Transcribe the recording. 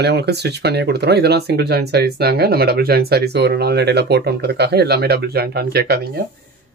உங்களுக்கு ஸ்டிச் பண்ணியே கொடுத்துருவோம். இதெல்லாம் சிங்கிள் ஜாயிண்ட் சாரீஸ் தாங்க. நம்ம டபுள் ஜாயிண்ட் சாரீஸ் ஒரு நாள் இடையில போட்டோன்றதுக்காக எல்லாமே டபுள் ஜாயிண்டான்னு கேட்காதீங்க.